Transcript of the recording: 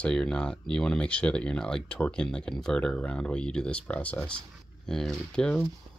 So you want to make sure that you're not like torquing the converter around while you do this process. There we go.